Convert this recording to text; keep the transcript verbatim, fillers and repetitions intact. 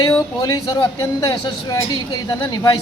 ಪೊಲೀಸರು ಅತ್ಯಂತ ಯಶಸ್ವಿಯಾಗಿ ಈಗ ಇದನ್ನು ನಿಭಾಯಿಸಿ.